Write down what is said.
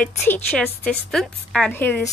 Teacher assistants, and here is